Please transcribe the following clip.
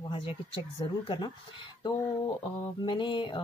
वहाँ जाके चेक ज़रूर करना। तो मैंने